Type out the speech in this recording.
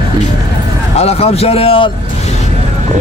على 5 ريال.